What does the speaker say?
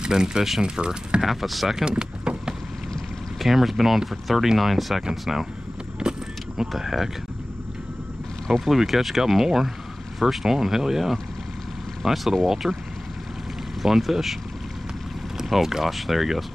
Been fishing for half a second. Camera's been on for 39 seconds now. What the heck? Hopefully we catch a couple more. First one, hell yeah. Nice little Walter. Fun fish. Oh gosh, there he goes.